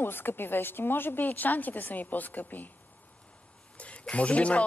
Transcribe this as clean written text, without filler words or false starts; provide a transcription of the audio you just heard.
Скъпи вещи. Може би и чантите са ми по-скъпи. Може би.